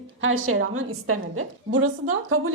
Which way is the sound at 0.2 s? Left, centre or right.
Right.